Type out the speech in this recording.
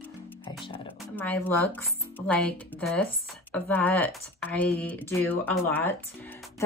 eyeshadow. My looks like this that I do a lot.